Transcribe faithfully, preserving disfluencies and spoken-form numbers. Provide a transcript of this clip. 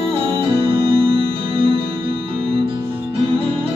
(no speech)